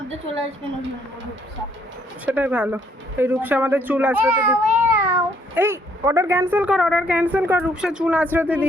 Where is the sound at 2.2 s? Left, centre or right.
Centre.